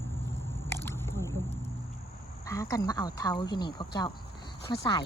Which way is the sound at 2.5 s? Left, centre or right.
Centre.